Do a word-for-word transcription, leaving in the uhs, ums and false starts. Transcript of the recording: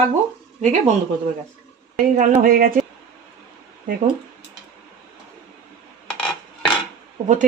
রাখবো, রেখে বন্ধ করে দেবো গ্যাস। এই রান্না হয়ে গেছে, দেখুন উপর থেকে।